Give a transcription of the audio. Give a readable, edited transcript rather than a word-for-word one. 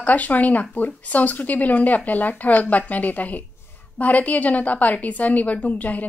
आकाशवाणी नागपूर, संस्कृती भिलोंडे आपल्याला ठळक बातम्या देत आहे. भारतीय जनता पार्टीचा निवडणूक जाहीर.